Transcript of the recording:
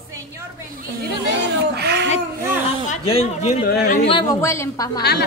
Señor bendito. A nuevo huelen, papá.